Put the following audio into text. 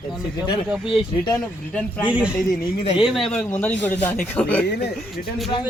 గబ్బు చేసి. Return prank అంటే ఇది నీ మీద. ఏం అయిపోయి ముందర ఇంకోటి దానికి. Return prank.